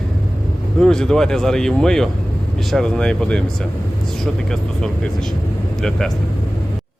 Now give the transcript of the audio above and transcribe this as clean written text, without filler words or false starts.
Друзі, давайте я зараз її вмию і ще раз на неї подивимося. Що таке 140 тисяч для Тесли?